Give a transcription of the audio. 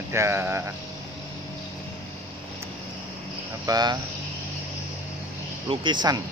Ada apa? Lukisan.